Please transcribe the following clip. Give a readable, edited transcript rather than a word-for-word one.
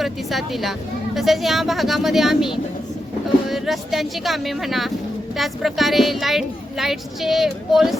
प्रतिसाद दिला. तसेच या भागामध्ये आम्ही रस्त्यांची कामे म्हणा, त्याचप्रकारे लाईटचे पोल्स.